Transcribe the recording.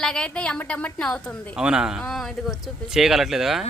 ఇలాగైతే ఎమ్మటెమ్మటనే అవుతుంది. అవునా? ఇదిగో చూపి. చేయగలట్లేదా?